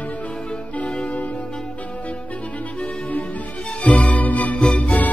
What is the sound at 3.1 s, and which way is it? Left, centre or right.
Music, left.